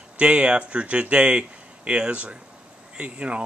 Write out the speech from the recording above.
Day after today is, you know,